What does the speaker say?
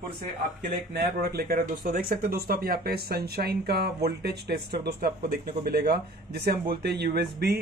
से आपके लिए एक नया प्रोडक्ट लेकर आए दोस्तों। देख सकते हो दोस्तों आप यहाँ पे सनशाइन का वोल्टेज टेस्टर दोस्तों आपको देखने को मिलेगा, जिसे हम बोलते हैं यूएसबी।